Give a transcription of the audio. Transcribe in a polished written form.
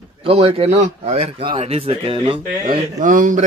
¿Cómo es que no? A ver, no, dice que no. Ay, no, hombre.